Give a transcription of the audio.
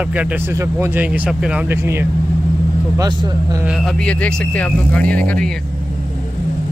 सबके एड्रेसेस पे पहुंच जाएंगी, सबके नाम लिख लिए हैं। तो बस अभी ये देख सकते हैं आप लोग, गाड़ियाँ निकल रही हैं।